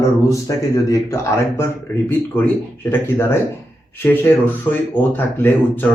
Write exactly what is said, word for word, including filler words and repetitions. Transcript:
রুলসটাকে যদি একটু আরেকবার রিপিট করি, সেটা কি দাঁড়ায়? শেষে রস্যই ও থাকলে উচ্চারণ।